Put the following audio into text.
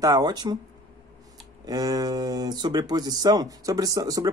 Tá ótimo. Sobreposição.